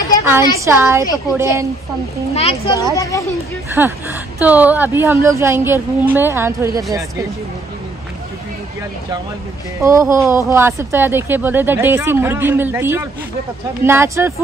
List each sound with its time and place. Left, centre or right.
0.7 s a woman's voice: centre
2.3 s a child's voice: centre
3.7 s a woman's voice: centre
9.8 s a woman's voice: centre